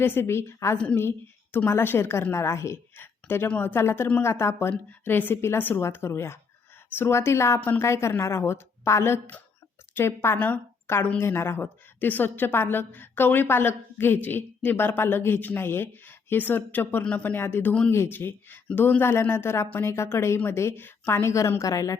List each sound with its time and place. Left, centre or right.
0.0 s a woman's voice: left
2.9 s a sound: left
3.6 s a woman's voice: left
4.9 s a woman's voice: left
10.3 s a woman's voice: left
10.8 s a woman's voice: left
17.0 s speech: centre
17.3 s a woman's voice: left